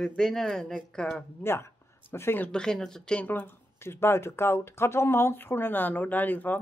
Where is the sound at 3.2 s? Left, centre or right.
Left.